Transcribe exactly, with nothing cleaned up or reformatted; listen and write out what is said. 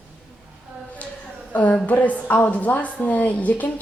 Е, Борис, а от власне, яким